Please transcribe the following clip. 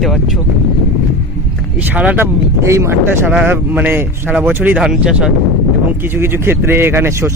দেখতে পাচ্ছ এই মাঠটা সারা বছরই ধান চাষ হয় এবং কিছু কিছু ক্ষেত্রে এখানে শস্য।